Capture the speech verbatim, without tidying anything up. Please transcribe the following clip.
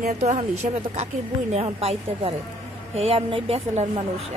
তো এখন হিসাবে তো কাকির বুইনে এখন পাইতে পারে, হে আর নয় ব্যাচেলার মানুষ।